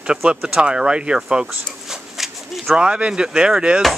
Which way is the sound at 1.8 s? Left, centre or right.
Centre.